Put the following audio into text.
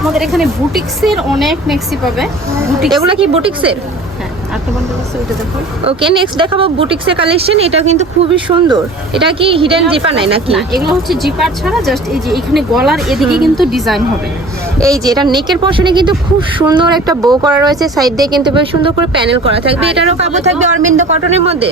আমাদের এখানে বুটিক্সের অনেক মেক্সি পাবে। বুটিক্স। এগুলো কি বুটিক্সের? হ্যাঁ, আরেকটা বান্ডেল আছে, ওইটা দেখো। ওকে, নেক্সট দেখাবো বুটিক্সের কালেকশন। এটা কিন্তু খুবই সুন্দর। এটা কি হিডেন জিপার নাই নাকি? না, এগুলো হচ্ছে জিপার ছাড়া, জাস্ট এই যে এখানে গলার এদিকে কিন্তু ডিজাইন হবে। এই যে এটা নেকের পশনে কিন্তু খুব সুন্দর একটা বো করা রয়েছে, সাইড দিয়ে কিন্তু বেশ সুন্দর করে প্যানেল করা থাকবে। এটারও কাপড় থাকবে অরবিন্দ কটনের মধ্যে।